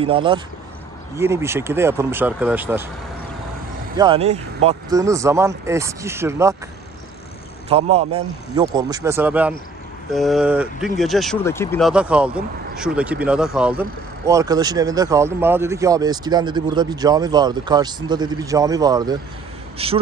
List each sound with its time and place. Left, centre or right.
0.0 s speech: centre
3.9 s speech: centre
7.7 s speech: centre
10.1 s a sound: centre
11.0 s speech: centre